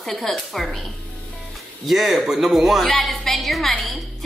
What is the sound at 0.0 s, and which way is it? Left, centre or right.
Speech, centre.